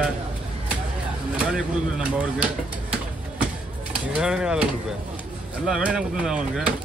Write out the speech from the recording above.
அந்த வேலையை கொடுக்குறது நம்ம அவருக்கு. நீ வேணும்னே வேலை கொடுப்பேன். எல்லா வேலையும் தான் கொடுத்துருந்தேன் அவருக்கு.